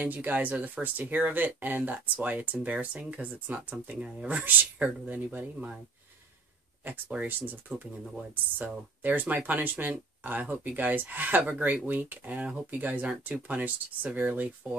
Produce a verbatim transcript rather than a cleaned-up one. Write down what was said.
And you guys are the first to hear of it, and that's why it's embarrassing, because it's not something I ever shared with anybody, my explorations of pooping in the woods. So there's my punishment. I hope you guys have a great week, and I hope you guys aren't too punished severely for.